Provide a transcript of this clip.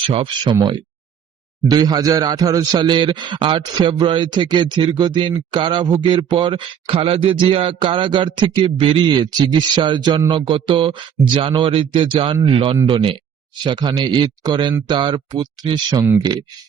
সব সময়। 2018 সালের 8 ফেব্রুয়ারি থেকে দীর্ঘদিন কারাভোগের পর খালেদা জিয়া কারাগার থেকে বেরিয়ে চিকিৎসার জন্য গত জানুয়ারিতে যান লন্ডনে। সেখানে ঈদ করেন তার পুত্রের সঙ্গে।